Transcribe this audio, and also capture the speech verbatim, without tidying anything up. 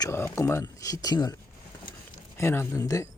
조그만 히팅을 해놨는데.